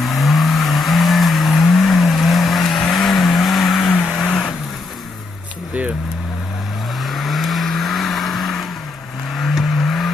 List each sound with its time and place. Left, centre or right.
0.0 s vehicle: centre
7.0 s vehicle: centre